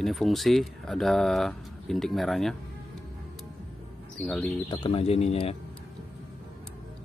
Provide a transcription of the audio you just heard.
Ini fungsi ada bintik merahnya, tinggal ditekan aja ininya ya.